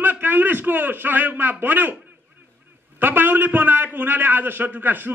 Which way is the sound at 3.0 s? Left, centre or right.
Right.